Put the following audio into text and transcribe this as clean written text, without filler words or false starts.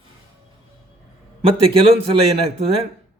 ಮತ್ತು ಕೆಲವೊಂದು ಸಲ ಏನಾಗ್ತದೆ?